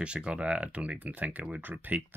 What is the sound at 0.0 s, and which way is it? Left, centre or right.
Speech, centre.